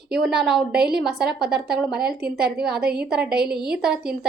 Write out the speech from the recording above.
ಇವನ್ನ ನಾವು ಡೈಲಿ ಮಸಾಲೆ ಪದಾರ್ಥಗಳು ಮನೇಲಿ ತಿಂತಾ ಇರ್ತೀವಿ, ಆದರೆ ಈ ಥರ ಡೈಲಿ ಈ ಥರ ತಿಂತಾ.